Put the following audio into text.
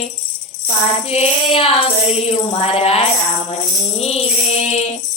પાંચે આંગળીયું મારા રામની રે.